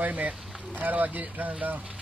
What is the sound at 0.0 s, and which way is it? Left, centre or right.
Speech, right.